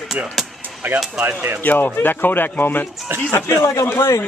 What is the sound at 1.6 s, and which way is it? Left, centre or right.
Speech, left.